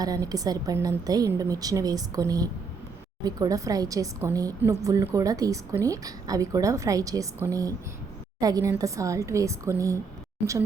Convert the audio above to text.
కారానికి సరిపడినంత ఎండుమిర్చిని వేసుకొని అవి కూడా ఫ్రై చేసుకొని, నువ్వులను కూడా తీసుకొని అవి కూడా ఫ్రై చేసుకొని, తగినంత సాల్ట్ వేసుకొని కొంచెం.